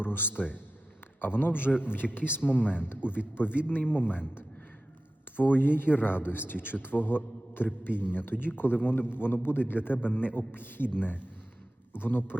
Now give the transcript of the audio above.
Прорости. А воно вже в якийсь момент, у відповідний момент твоєї радості чи твого терпіння, тоді, коли воно буде для тебе необхідне, воно.